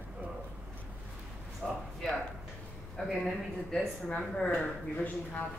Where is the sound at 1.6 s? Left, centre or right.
Centre.